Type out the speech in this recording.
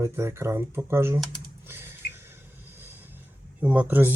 Давайте екран покажу. В макрозйомці.